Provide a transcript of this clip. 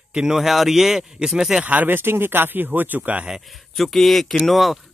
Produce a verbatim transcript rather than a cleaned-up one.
किन्नू है और ये इसमें से हार्वेस्टिंग भी काफ़ी हो चुका है। चूँकि किन्नू।